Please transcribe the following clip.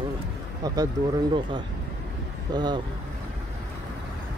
Aqa ddewren ruxa.